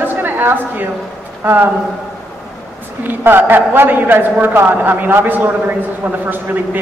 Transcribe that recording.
I was going to ask you, at Weta you guys work on, I mean, obviously Lord of the Rings is one of the first really big